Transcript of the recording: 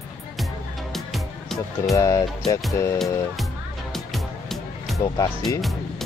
Segera cek ke lokasi.